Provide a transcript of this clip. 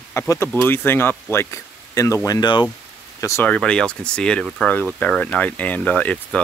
I put the Bluey thing up, like, in the window, just so everybody else can see it. It would probably look better at night, and if the